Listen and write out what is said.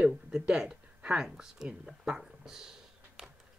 The dead hangs in the balance.